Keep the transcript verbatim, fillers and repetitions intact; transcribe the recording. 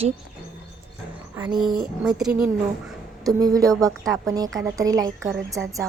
आणि मैत्रिणींनो, तुम्ही व्हिडिओ बघता पण एखादा तरी लाईक करत जात जा.